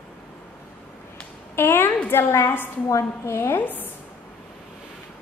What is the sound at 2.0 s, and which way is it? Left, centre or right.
Speech, left.